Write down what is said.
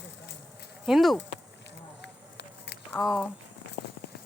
Hindu? ও।